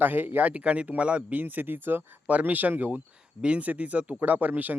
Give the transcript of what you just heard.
आहे. या ठिकाणी तुम्हाला बिनशेतीचं परमिशन घेऊन, बिनशेतीचं तुकडा परमिशन.